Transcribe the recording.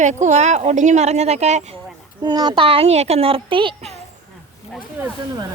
വെക്കുക, ഒടിഞ്ഞു മറിഞ്ഞതൊക്കെ താങ്ങിയൊക്കെ നിർത്തി.